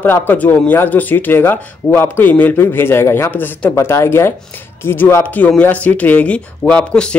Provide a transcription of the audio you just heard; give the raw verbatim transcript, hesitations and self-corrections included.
पर आपका जो O M R जो सीट रहेगा वो आपको ईमेल पे भी भेजा जाएगा। यहाँ पर देख सकते हैं बताया गया है कि जो आपकी O M R seat रहेगी वो आपको।